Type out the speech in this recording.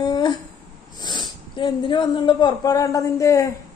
എന്തിനു വന്നുള്ള പുറപ്പാടാണ്ട നിന്റെ?